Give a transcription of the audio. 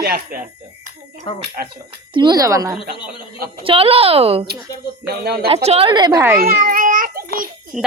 আস্তে আস্তে আচ্ছা। তুমিও যাবা না? চলো। আর চল রে ভাই।